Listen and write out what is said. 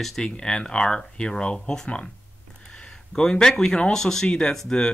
Wisting and our hero Hoffman. Going back, we can also see that the